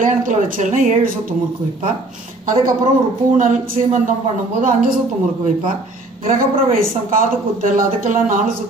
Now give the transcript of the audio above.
கல்யாணத்தில் வச்சேன்னா 7 சுத்து முறுக்கு வைப்பா. அதுக்கப்புறம் ஒரு பூணல் சீமந்தம் பண்ணும்போது 5 சுத்து முறுக்கு வைப்பா. கிரகப்பிரவேசம் காது குத்தல் அதுக்கெல்லாம் 4 சுத்து.